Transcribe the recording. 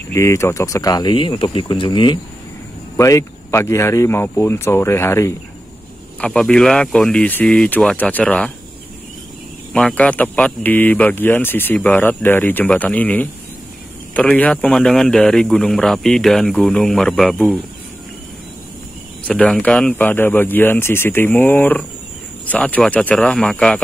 Jadi cocok sekali untuk dikunjungi, baik pagi hari maupun sore hari. Apabila kondisi cuaca cerah, maka tepat di bagian sisi barat dari jembatan ini terlihat pemandangan dari Gunung Merapi dan Gunung Merbabu. Sedangkan pada bagian sisi timur, saat cuaca cerah maka